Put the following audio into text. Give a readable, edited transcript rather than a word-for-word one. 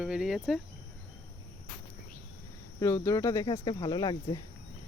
বেরিয়েছে। রৌদ্রটা দেখে আজকে ভালো লাগছে।